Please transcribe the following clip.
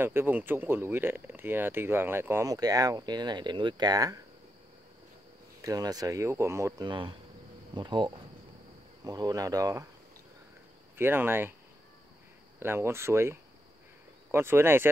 Ở cái vùng trũng của núi đấy thì thỉnh thoảng lại có một cái ao như thế này để nuôi cá. Thường là sở hữu của một hộ nào đó. Phía đằng này là một con suối. Con suối này sẽ